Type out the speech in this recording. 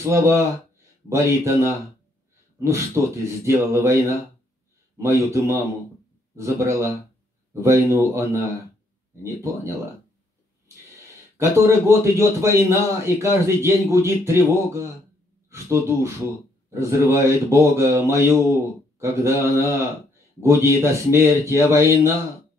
Слова, болит она. Ну что ты сделала, война? Мою ты маму забрала. Войну она не поняла. Который год идет война, и каждый день гудит тревога, что душу разрывает Бога мою, когда она гудит о смерти, а война.